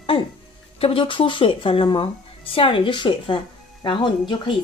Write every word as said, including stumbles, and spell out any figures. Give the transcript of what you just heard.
摁，这不就出水分了吗？馅里的水分，然后你就可以。